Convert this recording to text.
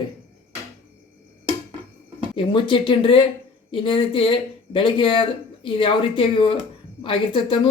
ಈಗ ಮುಚ್ಚಿಟ್ಟಿನ್ರಿ. ಇನ್ನೇನೈತಿ, ಬೆಳಗ್ಗೆ ಇದು ಯಾವ ರೀತಿಯಾಗಿ ಆಗಿರ್ತೈತೆ.